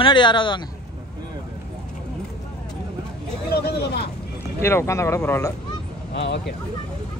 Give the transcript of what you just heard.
முன்னாடி யாராவது வாங்க. கீழே உட்காந்தா கூட பரவாயில்ல. ஓகே.